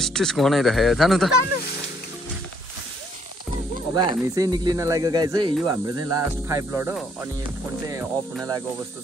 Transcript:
ठुस गनाइरह्यो, जानु त। अब हामी चाहिँ निक्लिन लाग्यो गाइज चाहिँ। यो हाम्रो चाहिँ लास्ट 5 लट हो। अनि फोन चाहिँ अफ हुन लागेको अवस्था।